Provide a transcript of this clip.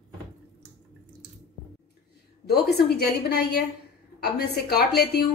दो किस्म की जेली बनाई है। अब मैं इसे काट लेती हूँ।